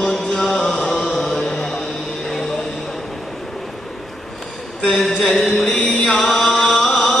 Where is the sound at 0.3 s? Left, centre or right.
Centre.